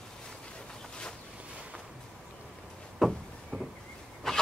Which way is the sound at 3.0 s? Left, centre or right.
Centre.